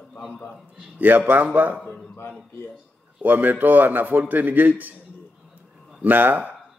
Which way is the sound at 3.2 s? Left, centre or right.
Right.